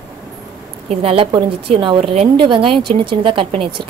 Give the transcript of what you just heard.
இது நல்லா பொரிஞ்சிச்சு. நான் ஒரு 2 வெங்காயம் சின்ன சின்னதாக கட் பண்ணி வச்சுருக்கேன்.